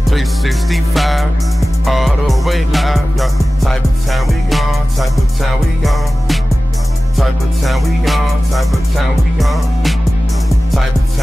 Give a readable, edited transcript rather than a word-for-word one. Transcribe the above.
365, all the way live, yeah. Type of time we on, type of time we on. Type of time we on, type of time we on. Type of time.